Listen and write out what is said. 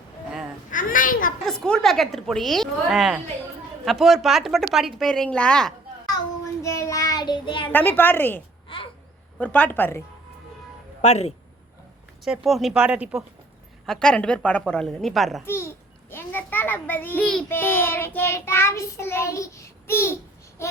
அம்மா எங்க அப்பா ஸ்கூல் பேக் எடுத்துட்டு போடி. அப்போ ஒரு பாட்டு மட்டும் பாடிட்டு போயிடுறீங்களா? ஊஞ்சல் ஆடுது. தம்பி பாடுறி, ஒரு பாட்டு பாடுறி, பாடுறி. சரி போ, நீ பாடாட்டி போ. அக்கா ரெண்டு பேர் பாட போகிறாளுங்க, நீ பாடுறா. தீ எங்க தளபதி பேரை கேட்டா விசிலடி தீ.